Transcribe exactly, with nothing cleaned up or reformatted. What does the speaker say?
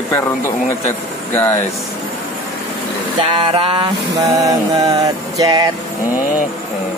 Prepare untuk mengecat, guys. Cara mengecat. Hmm.